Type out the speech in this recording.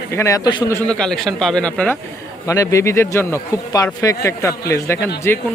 এখানে এত সুন্দর সুন্দর কালেকশন পাবেন আপনারা, মানে বেবিদের জন্য খুব পারফেক্ট একটা প্লেস। দেখেন যে কোনো।